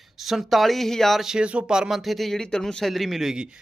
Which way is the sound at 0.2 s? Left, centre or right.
Centre.